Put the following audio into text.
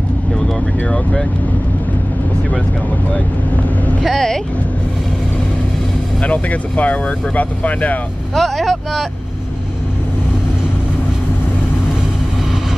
Here, we'll go over here real quick. We'll see what it's going to look like. Okay. I don't think it's a firework. We're about to find out. Oh, I hope not.